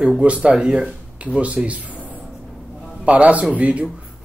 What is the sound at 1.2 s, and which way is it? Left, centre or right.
Speech, right.